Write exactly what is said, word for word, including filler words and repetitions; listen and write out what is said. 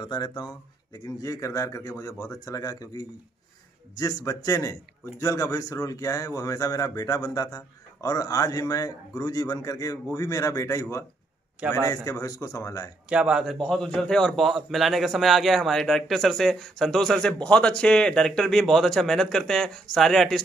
करता रहता हूँ, लेकिन ये किरदार करके मुझे बहुत अच्छा लगा, क्योंकि जिस बच्चे ने उज्जवल का भविष्य रोल किया है वो हमेशा मेरा बेटा बनता था और आज भी मैं गुरुजी बन करके वो भी मेरा बेटा ही हुआ। मैंने क्या बात है। इसके भविष्य को संभाला है। क्या बात है, बहुत उज्जवल थे। और बहुत- मिलाने का समय आ गया है हमारे डायरेक्टर सर से, संतोष सर से। बहुत अच्छे डायरेक्टर भी हैं, बहुत अच्छा मेहनत करते हैं सारे आर्टिस्ट।